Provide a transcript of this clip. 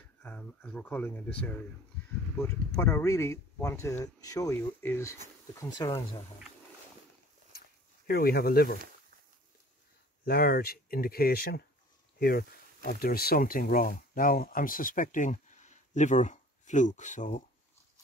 As we're culling in this area. But what I really want to show you is the concerns I have. Here we have a liver. Large indication here of there's something wrong. Now I'm suspecting liver fluke, so